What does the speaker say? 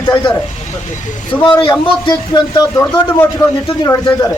ಇದ್ದಾರೆ. ಸುಮಾರು 80 HP ಅಂತ ದೊಡ್ಡ ದೊಡ್ಡ ಮೋಟರ್ಗಳು ನಿಟ್ಟು ನೀರು ಹೊಡಿತಾ ಇದ್ದಾರೆ.